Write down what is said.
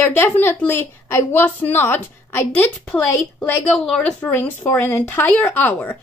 Definitely I was not. I did play LEGO Lord of the Rings for an entire hour.